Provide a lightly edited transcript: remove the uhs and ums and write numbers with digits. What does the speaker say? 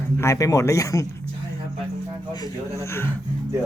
หายไปหมดแล้วยัง ใช่ครับไปค่อนข้างก็จะเยอะแล้วนะพี่เหลือ